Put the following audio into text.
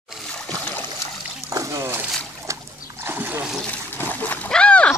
Ah!